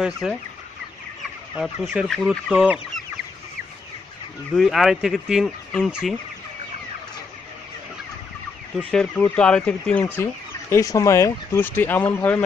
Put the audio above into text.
হয়েছে। তুষের পুরুত্ব 2-2.5 থেকে 3 ইঞ্চি। তুষের পুরুত্ব 2.5 থেকে 3 ইঞ্চি। এই সময়ে তুষটি এমনভাবে।